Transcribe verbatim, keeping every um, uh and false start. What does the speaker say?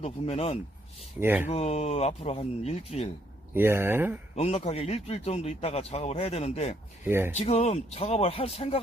보면은 예. 지금 앞으로 한 일주일 예. 넉넉하게 일주일 정도 있다가 작업을 해야 되는데 예. 지금 작업을 할 생각.